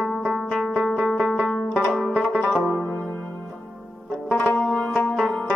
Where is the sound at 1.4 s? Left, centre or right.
Centre.